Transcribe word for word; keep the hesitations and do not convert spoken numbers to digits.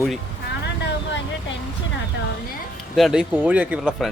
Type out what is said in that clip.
കോഴി. കാണാണ്ടാവുമ്പോ ഭയങ്കര ടെൻഷൻ ആട്ടോ അവന്. ഇത് കണ്ടോ, ഈ കോഴിയൊക്കെ ഇവരുടെ.